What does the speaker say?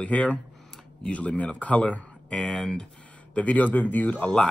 Hair, usually men of color, and the video's been viewed a lot.